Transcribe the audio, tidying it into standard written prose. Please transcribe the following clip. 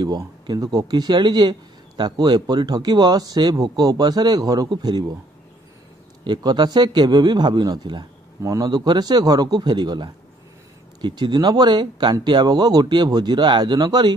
କିନ୍ତୁ କୋକିଶିଆଳି ଯେ ତାକୁ ଏପରି ଠକିବ, ସେ ଭୋକ ଉପାସରେ ଘରକୁ ଫେରିବ, ଏକଥା ସେ କେବେ ବି ଭାବିନଥିଲା। ମନ ଦୁଃଖରେ ସେ ଘରକୁ ଫେରିଗଲା। କିଛି ଦିନ ପରେ କାଣ୍ଟିଆ ବଗ ଗୋଟିଏ ଭୋଜିର ଆୟୋଜନ କରି।